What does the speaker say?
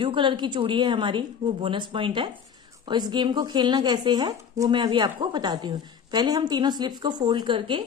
Blue colour की चूड़ी है हमारी, वो बोनस पॉइंट है। और इस गेम को खेलना कैसे है वो मैं अभी आपको बताती हूँ। पहले हम तीनों स्लिप्स को फोल्ड करके।